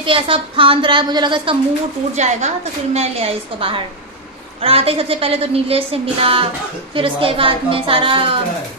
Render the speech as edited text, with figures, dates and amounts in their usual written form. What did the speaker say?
पे ऐसा फांद रहा है, मुझे लगा इसका मुंह टूट जाएगा, तो फिर मैं ले आई इसको बाहर। और आते ही सबसे पहले तो नीलेश से मिला, फिर उसके बाद में सारा।